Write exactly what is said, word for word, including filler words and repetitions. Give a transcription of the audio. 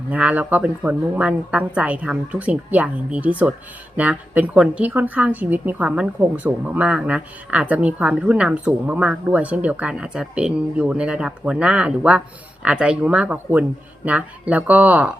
นะคะแล้วก็เป็นคนมุ่งมั่นตั้งใจทำทุกสิ่งทุกอย่างอย่างดีที่สุดนะเป็นคนที่ค่อนข้างชีวิตมีความมั่นคงสูงมากๆนะอาจจะมีความเป็นผู้นำสูงมากๆด้วย เช่นเดียวกันอาจจะเป็นอยู่ในระดับหัวหน้าหรือว่าอาจจะอายุมากกว่าคุณนะแล้วก็